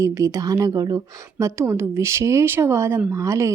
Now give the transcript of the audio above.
ವಿಧಾನಗಳು ಮತ್ತು ಒಂದು ವಿಶೇಷವಾದ ಮಾಲೆ.